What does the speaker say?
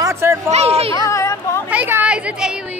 Concert vlog. Hey, hi, I'm Bonnie. Hey guys, it's Ailey.